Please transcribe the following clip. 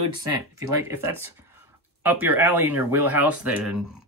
Good scent. If you like, if that's up your alley in your wheelhouse, then